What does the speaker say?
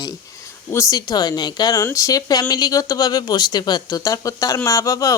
উচিত হয় নাই, কারণ সে ফ্যামিলিগতভাবে বসতে পারতো। তারপর তার মা বাবা।